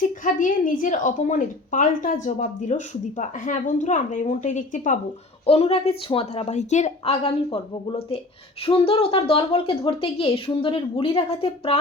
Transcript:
শিক্ষা দিয়ে নিজের অপমানের পাল্টা জবাব দিল সুদীপা। হ্যাঁ বন্ধুরা, আমরা এমনটাই দেখতে পাবো অনুরাগের ছোঁয়া ধারাবাহিকের আগামী পর্বগুলোতে। সুন্দর ও তার দলবলকে ধরতে গিয়ে সুন্দরের গুলির আঘাতে প্রাণ।